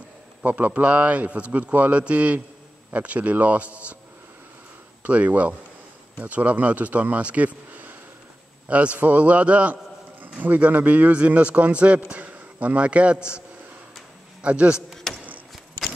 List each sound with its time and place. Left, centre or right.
0.4 s a man's voice: right
5.0 s a man's voice: right
14.4 s a man's voice: right
15.1 s a sound: centre